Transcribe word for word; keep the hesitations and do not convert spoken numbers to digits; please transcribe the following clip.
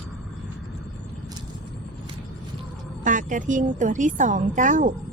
ปลากระทิงตั๋วตี้สองเจ้า